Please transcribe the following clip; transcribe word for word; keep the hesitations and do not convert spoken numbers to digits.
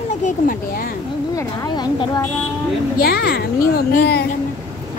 கேட்க மாட்டியா? இல்லை, டாடி வாங்கி தருவாரா? ஏன் நீ நீ?